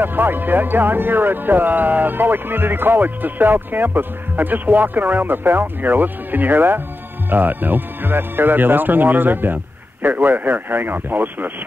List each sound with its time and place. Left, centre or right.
0.0 s speech: right